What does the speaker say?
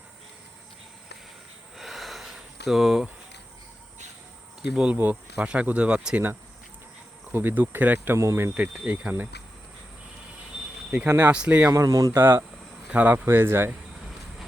তো কি বলবো, ভাষা খুঁজে পাচ্ছি না। খুবই দুঃখের একটা মোমেন্ট এইখানে। এখানে আসলেই আমার মনটা খারাপ হয়ে যায়।